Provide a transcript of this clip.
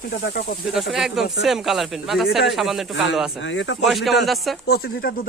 দর্শক, একদম same colour print, মাথার সাইডে সামান্য একটু কালো আছে। বয়স কেমন যাচ্ছে? 25 লিটার দুধ।